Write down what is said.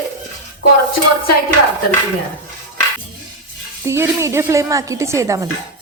കുറച്ച് കുറച്ചായിട്ട് വറുത്തെടുക്കുന്നതാണ്. തീ ഒരു മീഡിയം ഫ്ലെയിം ആക്കിയിട്ട് ചെയ്താൽ മതി.